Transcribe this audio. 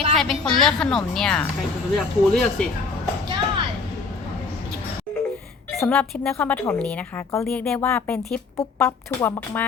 ใครเป็นคนเลือกขนมเนี่ย ใครเป็นคนเลือกครูเลือกสิ สำหรับทริปนครปฐมนี้นะคะ ก็เรียกได้ว่าเป็นทริปปุ๊บปั๊บทัวร์มากๆ